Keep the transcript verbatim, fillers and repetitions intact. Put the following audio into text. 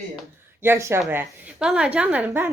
Yaşa be. Vallahi canlarım ben.